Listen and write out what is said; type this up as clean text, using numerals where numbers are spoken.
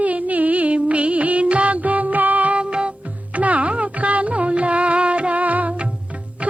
మీ నగుమోము నా కనులారా.